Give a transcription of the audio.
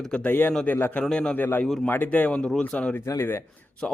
ಅದಕ್ಕೆ ದಯೆ ಅನ್ನೋದಿಲ್ಲ, ಕರುಣೆ ಅನ್ನೋದಿಲ್ಲ, ಇವ್ರು ಮಾಡಿದ್ದೇ ಒಂದು ರೂಲ್ಸ್ ಅನ್ನೋ ರೀತಿಯಲ್ಲಿ ಇದೆ. ಸೊ.